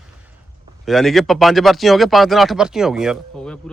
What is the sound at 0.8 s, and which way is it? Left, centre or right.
Speech, centre.